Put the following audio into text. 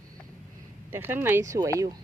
แต่ข้างในสวยอยู่